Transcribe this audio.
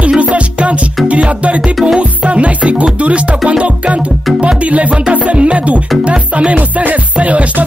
Nos seus cantos, criador tipo um santo. Nasce kudurista quando eu canto, pode levantar sem medo, dança mesmo sem receio. Estou